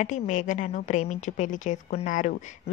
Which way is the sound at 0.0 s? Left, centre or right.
Left.